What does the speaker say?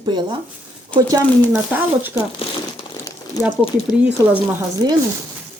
Купила. Хоча мені Наталочка, я поки приїхала з магазину,